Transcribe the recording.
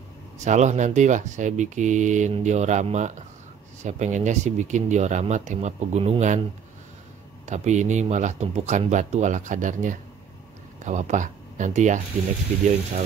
Insya Allah nantilah saya bikin diorama. Saya pengennya sih bikin diorama tema pegunungan, tapi ini malah tumpukan batu ala kadarnya. Gak apa-apa, nanti ya di next video insya Allah.